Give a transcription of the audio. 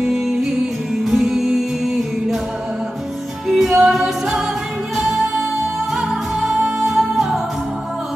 Y a la.